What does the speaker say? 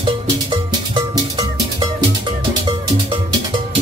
(no speech)